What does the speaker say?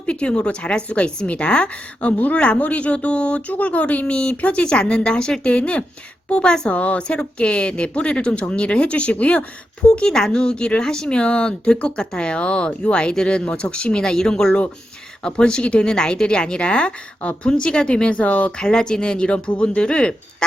피티움으로 자랄 수가 있습니다. 물을 아무리 줘도 쭈글거림이 펴지지 않는다 하실 때에는 뽑아서 새롭게 뿌리를 좀 정리를 해주시고요. 포기 나누기를 하시면 될 것 같아요. 요 아이들은 뭐 적심이나 이런 걸로 번식이 되는 아이들이 아니라 분지가 되면서 갈라지는 이런 부분들을